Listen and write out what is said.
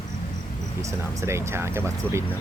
อยู่ที่สนามแสดงช้างจังหวัดสุรินทร์นะ